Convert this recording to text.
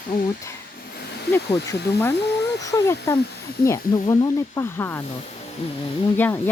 От. Не хочу, думаю, ну що я там. Ні, ну воно непогано. Ну, я